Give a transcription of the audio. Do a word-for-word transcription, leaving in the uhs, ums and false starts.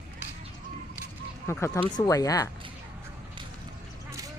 เขาทำสวยอะ